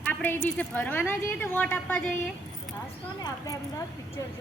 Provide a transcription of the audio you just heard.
આપણે એ દિવસે ફરવા ના જઈએ તો વોટ આપવા જઈએ? ખાસ તો ને આપણે અમદાવાદ પિક્ચર.